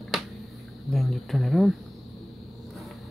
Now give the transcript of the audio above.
Then you turn it on.